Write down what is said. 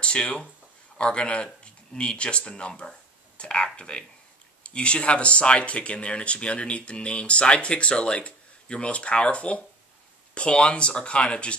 2 are going to need just the number to activate. You should have a sidekick in there, and it should be underneath the name. Sidekicks are like your most powerful. Pawns are kind of just